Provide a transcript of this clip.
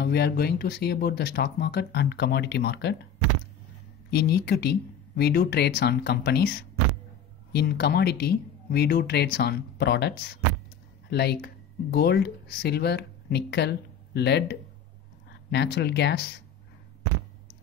We are going to see about the stock market and commodity market. In equity, we do trades on companies. In commodity, we do trades on products like gold, silver, nickel, lead, natural gas.